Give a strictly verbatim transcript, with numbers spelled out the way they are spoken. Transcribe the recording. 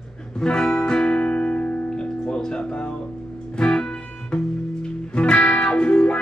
Got the coil tap out.